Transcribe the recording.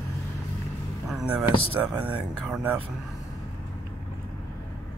That was stuff I think Carnarvon.